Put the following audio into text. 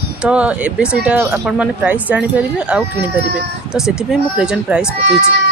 ତ ଏବେ ସେଇଟା ଆପଣମାନେ ପ୍ରାଇସ୍ ଜାଣିପାରିବେ ଆଉ କିଣିପାରିବେ। ତ ସେଥିପାଇଁ ମୁଁ ପ୍ରେଜେଣ୍ଟ ପ୍ରାଇସ୍ ପକେଇଛି।